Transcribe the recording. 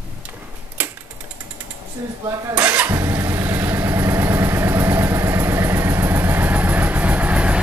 You see this black guy?